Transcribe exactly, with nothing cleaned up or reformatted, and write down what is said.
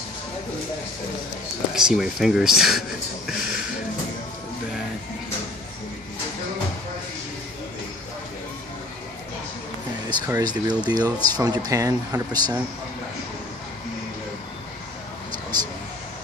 You can see my fingers. Bad. Yeah, this car is the real deal. It's from Japan, hundred percent. It's awesome.